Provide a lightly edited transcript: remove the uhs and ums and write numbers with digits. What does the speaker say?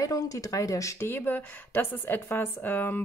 Die drei der Stäbe, das ist etwas,